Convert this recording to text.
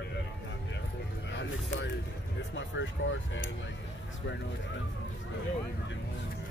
I'm excited. It's my first car, so like, spare no expense. I'm just gonna.